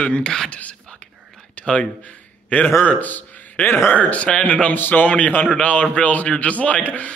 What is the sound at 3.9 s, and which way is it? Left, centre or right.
Speech, left.